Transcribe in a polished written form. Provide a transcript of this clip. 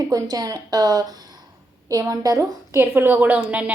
కొంచెం ఏమంటారు, కేర్ఫుల్గా కూడా ఉండండి.